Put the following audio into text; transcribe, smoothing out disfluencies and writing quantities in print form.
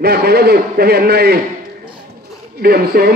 Và khối giáo dục. Và hiện nay điểm số.